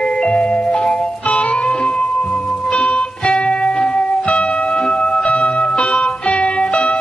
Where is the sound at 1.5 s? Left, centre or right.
Left.